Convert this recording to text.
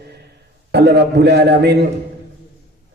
আল্লাহ রাব্বুল আলামিন।